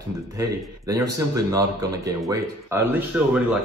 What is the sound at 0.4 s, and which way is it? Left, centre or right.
Speech, centre.